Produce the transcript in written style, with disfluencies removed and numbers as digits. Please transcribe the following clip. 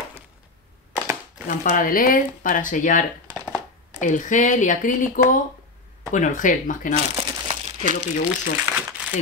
Lámpara de LED para sellar el gel y acrílico. Bueno, el gel más que nada, que es lo que yo uso.